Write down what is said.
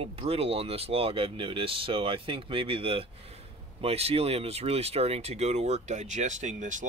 Brittle on this log, I've noticed, so I think maybe the mycelium is really starting to go to work digesting this